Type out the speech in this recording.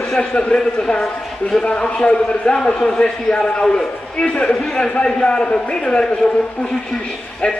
60 ritten te gaan. Dus we gaan afsluiten met de dames van 16 jaar en ouder. Eerste 4- en 5-jarige medewerkers op hun posities. En